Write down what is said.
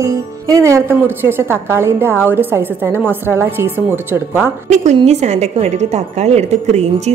ഇനി നേരത്തെ മുറിച്ച് വെച്ച തക്കാളിന്റെ ആ ഒരു സൈസ് തന്നെ മൊസറല്ല ചീസ് മുറിച്ചെടുക്കുക. ഇനി കുഞ്ഞ് സാൻഡയ്ക്ക് വേണ്ടിയിട്ട് തക്കാളി എടുത്ത് ക്രീം ചീസ്.